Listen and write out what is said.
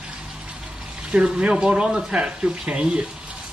就是没有包装的菜就便宜。